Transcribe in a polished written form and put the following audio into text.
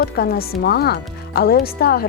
На смак, але в 100